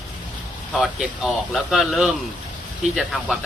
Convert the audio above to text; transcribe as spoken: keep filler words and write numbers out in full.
ถอดเกล็ดออกแล้วก็เริ่มที่จะทำความ